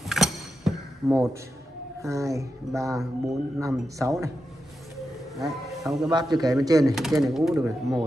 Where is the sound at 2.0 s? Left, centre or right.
Centre.